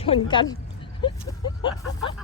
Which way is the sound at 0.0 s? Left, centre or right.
Left.